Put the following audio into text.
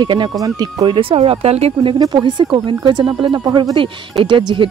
সেইকাৰণে অকণমান টিক কৰি লৈছোঁ। আৰু আপোনালোকে কোনে কোনে পঢ়িছে কমেণ্ট কৰি জনাবলৈ নাপাহৰিব দেই। এতিয়া যিহেতু।